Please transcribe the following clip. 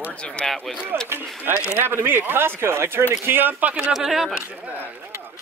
Words of Matt wisdom. It happened to me at Costco. I turned the key on, fucking nothing happened.